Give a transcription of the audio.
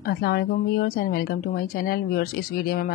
अस्सलाम वालेकुम viewers and welcome to my channel। Viewers, इस वीडियो में मैं